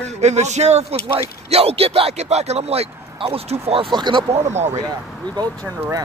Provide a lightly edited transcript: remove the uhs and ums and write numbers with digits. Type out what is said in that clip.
And the sheriff was like, yo, get back, get back. And I'm like, I was too far fucking up on him already. Yeah, we both turned around.